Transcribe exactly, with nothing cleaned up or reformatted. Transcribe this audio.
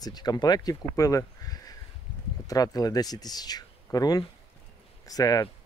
Комплектів купили, потратили десять тисяч корун. Все.